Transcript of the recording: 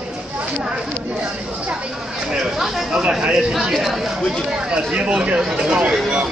နောက်ကထားရရှိတယ်။ဒီပုံကျတော့။